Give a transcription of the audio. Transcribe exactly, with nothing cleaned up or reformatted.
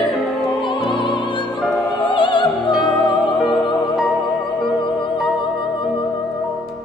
(no speech)